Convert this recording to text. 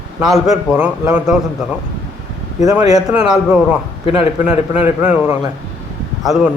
4 பேர் போகிறோம், 11,000 தரோம். இதே மாதிரி எத்தனை 4 பேர் வருவான், பின்னாடி பின்னாடி பின்னாடி பின்னாடி வருவாங்களே, அது ஒன்று.